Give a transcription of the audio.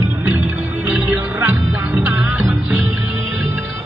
หนึ่งเดียวรักความสามัคคี